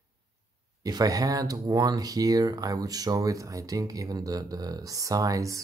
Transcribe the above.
If I had one here, I would show it. I think even the size